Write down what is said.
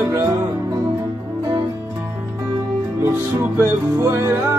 Lo supe fuera.